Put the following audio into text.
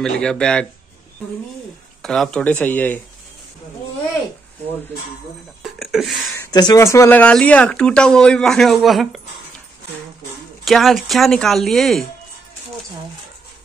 मिल गया बैग, खराब थोड़े सही है। चश्मा वश्मा लगा लिया, टूटा हुआ भी मांगा हुआ। क्या क्या निकाल लिए?